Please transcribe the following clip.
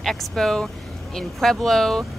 Expo in Pueblo.